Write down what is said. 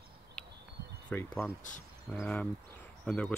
Three plants, and there were